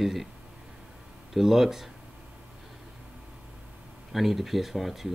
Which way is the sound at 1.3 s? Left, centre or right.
Centre.